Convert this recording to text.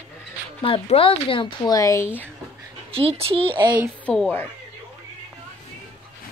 My brother's gonna play GTA 4.